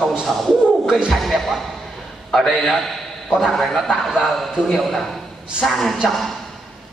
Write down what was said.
Công sở, cây xanh đẹp quá. Ở đây nó có thằng này nó tạo ra thương hiệu là sang trọng.